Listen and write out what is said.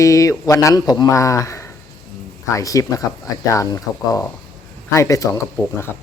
วันนั้นผมมา ถ่ายคลิปนะครับ อาจารย์เขาก็ ให้ไปสองกระปุกนะครับ